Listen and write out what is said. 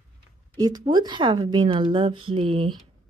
It would have been a lovely